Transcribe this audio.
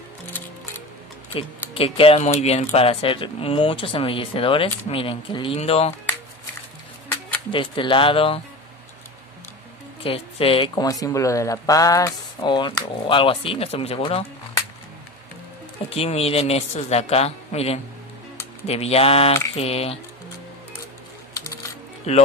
Que quedan muy bien para hacer muchos embellecedores. Miren qué lindo. De este lado, que este como símbolo de la paz o algo así, no estoy muy seguro. Aquí miren estos de acá, miren, de viaje.